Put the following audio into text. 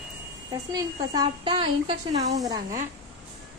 Breast milk இப்போ சாப்பிட்டா infection ஆகுங்கிறாங்க.